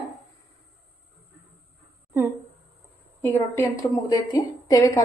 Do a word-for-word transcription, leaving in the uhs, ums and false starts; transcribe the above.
ಹ್ಞೂ ಈಗ ರೊಟ್ಟಿ ಅಂತೂ ಮುಗ್ದೈತಿ. ತೆವೆ.